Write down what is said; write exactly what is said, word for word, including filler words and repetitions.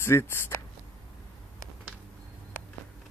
Sitzt.